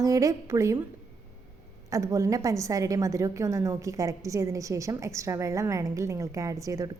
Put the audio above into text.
മാങ്ങയുടെ പുളിയും അതുപോലെ തന്നെ പഞ്ചസാരയുടെ മധുരമൊക്കെ ഒന്ന് നോക്കി കറക്റ്റ് ചെയ്തതിന് ശേഷം എക്സ്ട്രാ വെള്ളം വേണമെങ്കിൽ നിങ്ങൾക്ക് ആഡ് ചെയ്ത് കൊടുക്കാം.